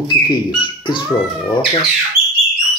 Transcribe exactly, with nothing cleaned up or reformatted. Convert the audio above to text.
O que que é isso? Eles provocam.